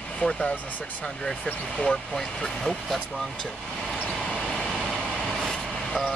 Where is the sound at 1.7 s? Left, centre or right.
Left.